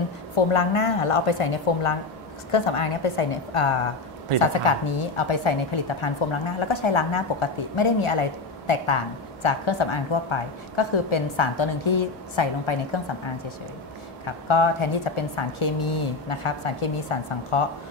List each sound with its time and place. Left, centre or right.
0.5 s a woman's voice: left
14.2 s a woman's voice: left